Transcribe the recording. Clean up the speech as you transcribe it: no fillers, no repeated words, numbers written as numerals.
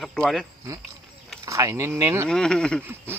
สักตัวดิ ไข่เน้นๆ